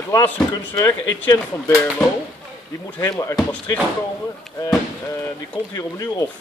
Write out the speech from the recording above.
Het laatste kunstwerk, Etienne van Berlo. Die moet helemaal uit Maastricht komen. En die komt hier om een uur of